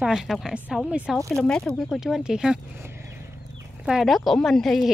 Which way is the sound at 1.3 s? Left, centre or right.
Centre.